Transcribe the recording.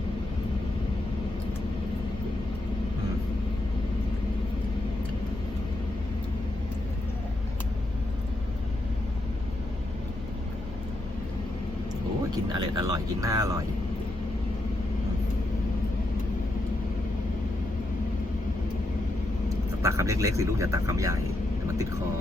โอ้ยกินอร่อยอร่อยกินหน้าอร่อย ตักคำเล็กๆสิลูกอย่าตักคำใหญ่เดี๋ยวมันติดคอ